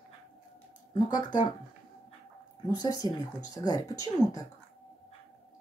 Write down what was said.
Ну, как-то, ну, совсем не хочется. Гарри, почему так?